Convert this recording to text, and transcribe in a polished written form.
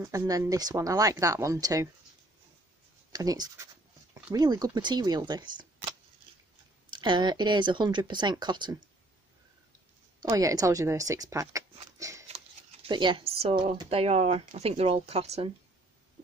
And then this one, I like that one too. And it's really good material, this. It is 100% cotton. Oh yeah, it tells you they're 6-pack. But yeah, so they are, I think they're all cotton.